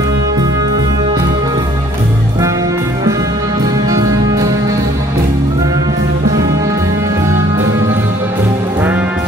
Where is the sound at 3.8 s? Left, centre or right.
Right.